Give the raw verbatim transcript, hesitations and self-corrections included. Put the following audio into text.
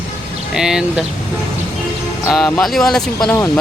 And uh, maaliwalas yung panahon.